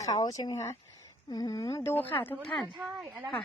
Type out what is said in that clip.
เขาใช่ไหมคะ ดูค่ะทุกท่าน ใช่อันนั้น ค่ะ